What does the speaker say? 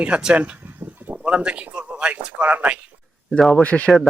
খাচ্ছেন। বললাম যে কি করবো ভাই, কিছু করার নাই। যে অবশেষে।